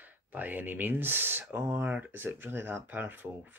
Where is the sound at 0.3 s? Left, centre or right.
Right.